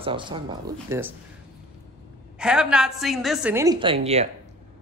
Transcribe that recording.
I was talking about. Look at this. Have not seen this in anything yet.